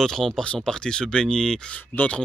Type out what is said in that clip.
D'autres sont partis se baigner, d'autres.